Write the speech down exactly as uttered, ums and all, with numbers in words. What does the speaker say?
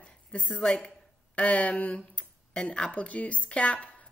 This is like um, an apple juice cap.